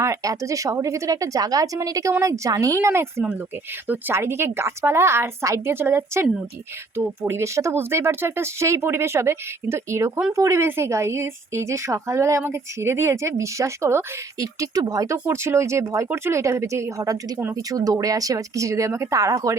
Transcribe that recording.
আর এত যে শহরের ভিতরে একটা জায়গা আছে, মানে এটাকে মনে হয় জানেই না ম্যাক্সিমাম লোকে। তো চারিদিকে গাছপালা আর সাইড দিয়ে চলে যাচ্ছে নদী। তো পরিবেশটা তো বুঝতেই পারছো, একটা সেই পরিবেশ হবে। কিন্তু এরকম পরিবেশে গাইস এই যে সকালবেলায় আমাকে ছেড়ে দিয়েছে, বিশ্বাস করো একটু একটু ভয় তো করছিল, ওই যে ভয় করছিল এটা ভেবে যে হঠাৎ যদি কোনো কিছু দৌড়ে আসে বা কিছু যদি আমাকে তাড়া করে।